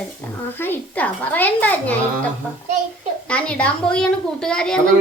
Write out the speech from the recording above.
ആഹാ, ഇട്ടാ പറയണ്ട, ഞാൻ ഇട്ടപ്പ ഞാൻ ഇടാൻ പോവുകയാണ് കൂട്ടുകാരെ.